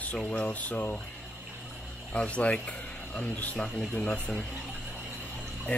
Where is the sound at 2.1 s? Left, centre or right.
Left.